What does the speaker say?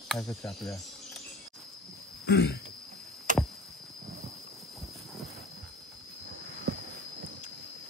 Hai khe chaplia.